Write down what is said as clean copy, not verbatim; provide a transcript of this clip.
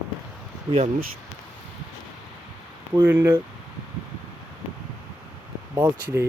Uyanmış. Bu ünlü bal çileği.